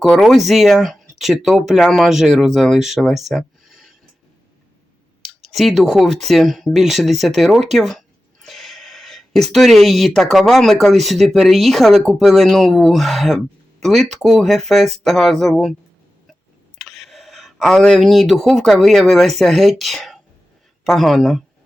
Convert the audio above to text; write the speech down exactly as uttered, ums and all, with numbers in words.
Корозія чи то пляма жиру залишилася. Цій духовці більше десяти років. Історія її такова. Ми коли сюди переїхали, купили нову плитку Гефест газову. Але в ній духовка виявилася геть погана.